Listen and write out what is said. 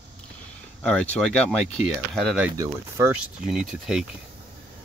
All right, so I got my key out. How did I do it? First, you need to take